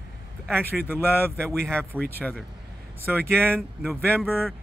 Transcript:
Actually, the love that we have for each other. So again, November.